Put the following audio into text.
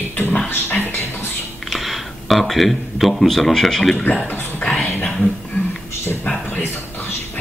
Et tout marche avec l'intention. Ok, donc nous allons chercher les plus. En tout cas, dans son cas, elle, je sais pas pour les autres, j'ai pas.